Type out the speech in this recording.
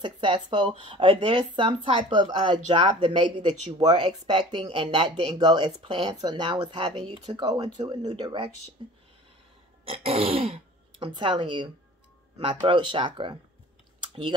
Successful, or there's some type of job that maybe that you were expecting and that didn't go as planned, so now it's having you to go into a new direction. I'm telling you, my throat chakra. You